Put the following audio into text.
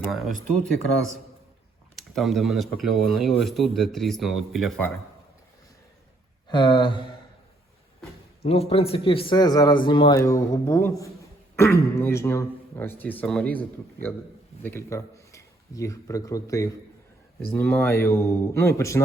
Знаю. Ось тут якраз, там, де в мене шпакльовано, і ось тут, де тріснуло, от біля фари. Ну, в принципі, все. Зараз знімаю губу нижню. Ось ті саморізи. Тут я декілька їх прикрутив. Знімаю, ну і починаю.